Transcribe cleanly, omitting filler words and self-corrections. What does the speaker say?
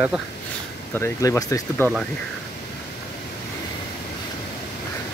त, तर एक्लै बस्दा यस्तो डर लाग्यो।